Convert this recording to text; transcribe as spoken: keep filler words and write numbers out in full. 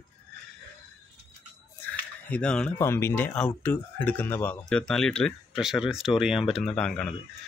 ഇതാണ് പമ്പിന്റെ ഔട്ട് എടുക്കുന്ന ഭാഗം. ഇരുപത്തിനാല് litre pressure store ചെയ്യാൻ പറ്റുന്ന ടാങ്കാണിത്.